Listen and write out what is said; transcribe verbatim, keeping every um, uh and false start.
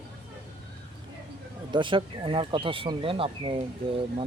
দর্শক, ওনার কথা শুনলেন আপনি যে।